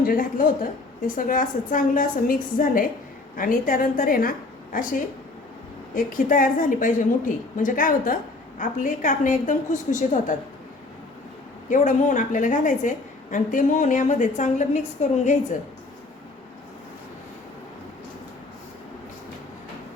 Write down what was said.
जे घातलं होतं ते सगळं असं चांगलं असं मिक्स झालं आहे. आणि त्यानंतर आहे ना अशी एक ही तयार झाली पाहिजे मुठी, म्हणजे काय होतं आपली कापणे एकदम खुसखुशीत होतात. एवढं मोहन आपल्याला घालायचं आहे आणि ते मोहन यामध्ये चांगलं मिक्स करून घ्यायचं.